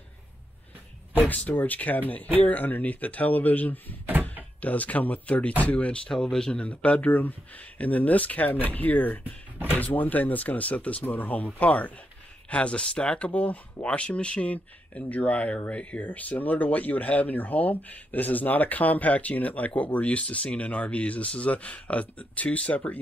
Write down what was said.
Big storage cabinet here underneath the television. Does come with 32-inch television in the bedroom. And then this cabinet here is one thing that's going to set this motorhome apart. Has a stackable washing machine and dryer right here, similar to what you would have in your home. This is not a compact unit like what we're used to seeing in RVs. This is a two separate